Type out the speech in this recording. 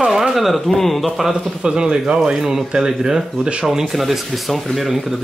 Falar, galera, de uma parada que eu tô fazendo legal aí no Telegram. Vou deixar o link na descrição, o primeiro link da